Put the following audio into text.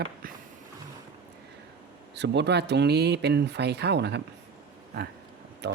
สมมติว่าตรงนี้เป็นไฟเข้านะครับ ต่อ